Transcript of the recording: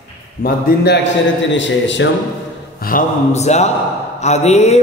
മദ്ദിന്റെ അക്ഷരത്തിന് ശേഷം ഹംസ അതേ.